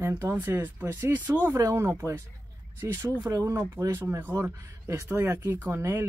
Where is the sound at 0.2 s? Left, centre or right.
Right.